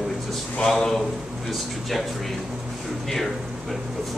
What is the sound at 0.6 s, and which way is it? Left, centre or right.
Speech, centre.